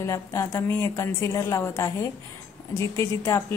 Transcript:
आता मी कन्सिलर लावत आहे. जिथे जिथे आपल्या.